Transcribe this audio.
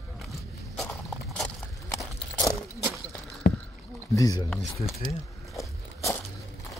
Diesel niestety.